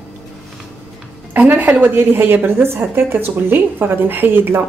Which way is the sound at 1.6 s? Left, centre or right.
Right.